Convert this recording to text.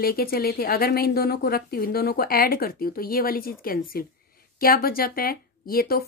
लेके चले थे। अगर मैं इन दोनों को रखती हूँ, इन दोनों को ऐड करती हूँ, तो ये वाली चीज कैंसिल, क्या बच जाता है, ये तो।